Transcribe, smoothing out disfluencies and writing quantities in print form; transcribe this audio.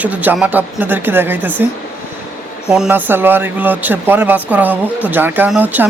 শুধু জামাটা আপনাদেরকে দেখাইতেছি, ওড়না সালোয়ার এগুলো হচ্ছে পরে বাস করা হবো। তো যার কারণে হচ্ছে।